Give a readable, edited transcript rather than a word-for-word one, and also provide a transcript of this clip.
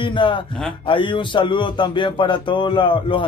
Ahí un saludo también para todos los